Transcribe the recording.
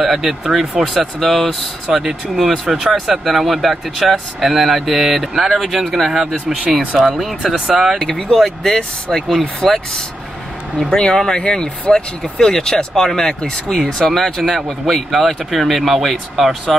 I did 3 to 4 sets of those. So I did 2 movements for the tricep, then I went back to chest, and then I did, not every gym's gonna have this machine, so I lean to the side. Like if you go like this, like when you flex, and you bring your arm right here and you flex, you can feel your chest automatically squeeze. So imagine that with weight. I like to pyramid my weights, or start